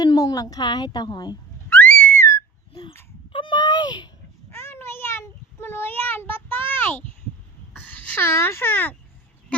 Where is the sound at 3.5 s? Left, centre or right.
Left.